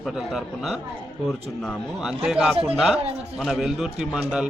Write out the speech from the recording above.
Hospital తరఫున కోరుచున్నాము. అంతేకాకుండా మన వెల్దుర్తి మండల్.